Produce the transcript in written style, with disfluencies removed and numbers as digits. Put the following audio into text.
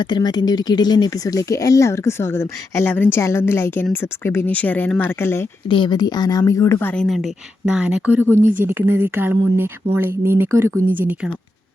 പത്തരമാറ്റിന്റെ ഒരു കിടിലൻ എപ്പിസോഡിലേക്ക് എല്ലാവർക്കും സ്വാഗതം. എല്ലാവരും ചാനലൊന്ന് ലൈക്ക് ചെയ്യാനും സബ്സ്ക്രൈബ് ചെയ്യാനും ഷെയർ ചെയ്യാനും മറക്കല്ലേ. രേവതി അനാമികയോട് പറയുന്നുണ്ട്, നാനക്കൊരു കുഞ്ഞ് ജനിക്കുന്നതിനേക്കാൾ മുന്നേ മോളെ നിനക്കൊരു കുഞ്ഞ് ജനിക്കണം.